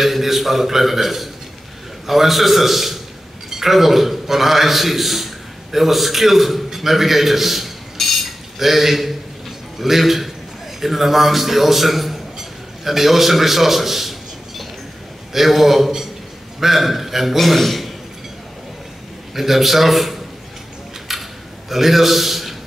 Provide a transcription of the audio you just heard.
In this part of planet Earth. Our ancestors traveled on high seas. They were skilled navigators. They lived in and amongst the ocean and the ocean resources. They were men and women in themselves, the leaders.